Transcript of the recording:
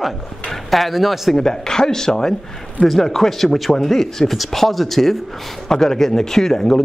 Triangle. And the nice thing about cosine, there's no question which one it is. If it's positive, I've got to get an acute angle.